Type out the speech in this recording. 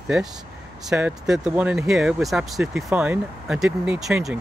This said that the one in here was absolutely fine and didn't need changing.